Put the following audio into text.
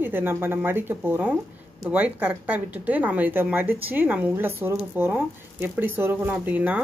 இதை நம்ம மடிக்க போகிறோம். இந்த ஒயிட் கரெக்டாக விட்டுட்டு நம்ம இதை மடித்து நம்ம உள்ளே சொருக போகிறோம். எப்படி சொருகணும் அப்படின்னா,